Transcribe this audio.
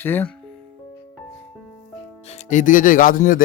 এইদিকে যে গাছ নিয়ে।